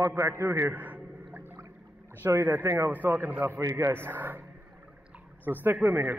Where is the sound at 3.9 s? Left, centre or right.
Right.